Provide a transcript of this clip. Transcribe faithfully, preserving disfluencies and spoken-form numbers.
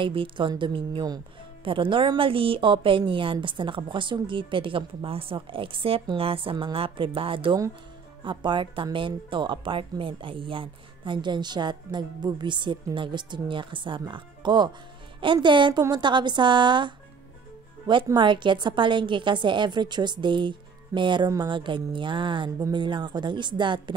Private condominium. Pero normally, open yan. Basta nakabukas yung gate, pwede kang pumasok. Except nga sa mga pribadong apartamento, apartment. Ayan. Nandyan siya at nagbubisit na gusto niya kasama ako. And then, pumunta kami sa wet market sa palengke kasi every Tuesday, meron mga ganyan. Bumili lang ako ng isda at.